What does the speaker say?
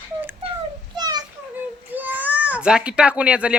जा की टाकून या झाले.